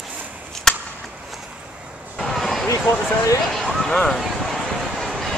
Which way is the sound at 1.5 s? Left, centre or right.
Right.